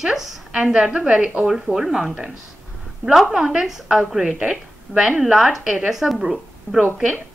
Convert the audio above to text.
And they are the very old fold mountains. Block mountains are created when large areas are broken.